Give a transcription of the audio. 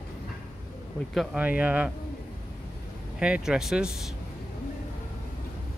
We've got a hairdressers.